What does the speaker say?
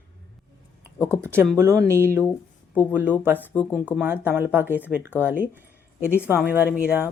ఒక చెంబులో నీళ్ళు, పువ్వులు, పసుపు, కుంకుమ, తమలపాకు వేసి పెట్టుకోవాలి. ఇది స్వామివారి మీద.